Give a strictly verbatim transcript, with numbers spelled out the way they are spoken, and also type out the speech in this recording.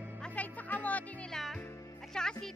Aside sa kamote nila, at saka.